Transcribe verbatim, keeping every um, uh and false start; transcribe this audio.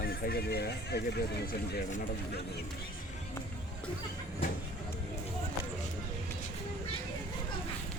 থেকে দিয়ে থেকে দিয়ে তুমি সেন্টার নাটক।